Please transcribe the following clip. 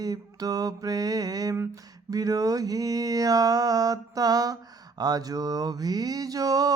দীপ্ত প্রেম বিরোহী আত্মা আজ অভিযোগ।